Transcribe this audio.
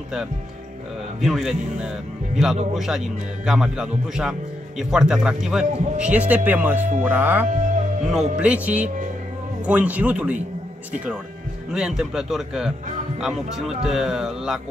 Vinurile din Vila Dobrușa, din gama Vila Dobrușa, e foarte atractivă și este pe măsura nobleții conținutului sticlelor. Nu e întâmplător că am obținut la